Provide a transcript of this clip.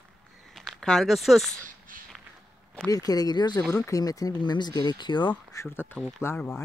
Kargasız. Bir kere geliyoruz ve bunun kıymetini bilmemiz gerekiyor. Şurada tavuklar var.